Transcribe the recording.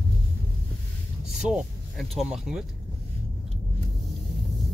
So ein Tor machen wird.